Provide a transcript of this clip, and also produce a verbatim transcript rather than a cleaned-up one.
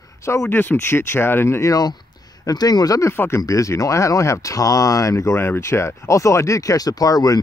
So we did some chit-chat, and, you know, and the thing was, I've been fucking busy. You know, I don't have time to go around every chat. Although I did catch the part when